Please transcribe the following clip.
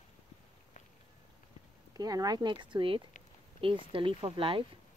Okay, and right next to it is the leaf of life.